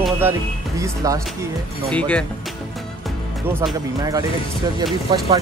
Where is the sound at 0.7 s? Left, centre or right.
Centre.